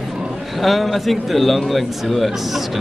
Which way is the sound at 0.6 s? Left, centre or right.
Centre.